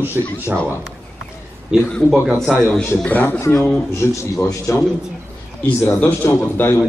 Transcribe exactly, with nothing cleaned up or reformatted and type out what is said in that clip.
Duszy i ciała. Niech ubogacają się bratnią życzliwością i z radością oddają.